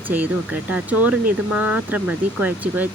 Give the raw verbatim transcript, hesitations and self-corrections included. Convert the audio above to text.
ചെയ്ത് നോക്കുക കേട്ടോ. ചോറിന് ഇത് മാത്രം മതി. കുഴച്ച് കുഴച്ച്.